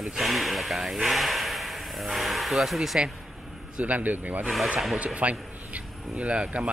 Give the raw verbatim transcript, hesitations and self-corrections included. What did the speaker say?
Được trang bị là cái uh, Toyota Safety Sense, giữ làn đường, cảnh báo tiền va chạm, hỗ trợ phanh, cũng như là camera.